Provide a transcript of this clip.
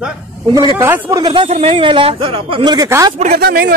உங்களுக்கு காசு கொடுக்கறதா சார் மெயின் வேலை. உங்களுக்கு காசு கொடுக்கறதா மெயின்.